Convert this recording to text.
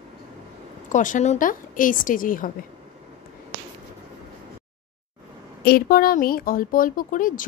কষানোটা এই স্টেজেই হবে। এরপর আমি অল্প অল্প করে।